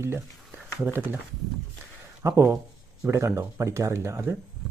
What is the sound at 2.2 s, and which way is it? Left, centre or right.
Speech, right.